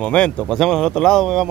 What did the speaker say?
Momento, pasemos al otro lado, vamos.